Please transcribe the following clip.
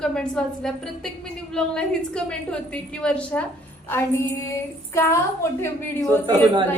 Comments वाचल्या, प्रत्येक mini ब्लॉगला हीच कमेंट होती की वर्षा आणि का मोठे व्हिडिओ.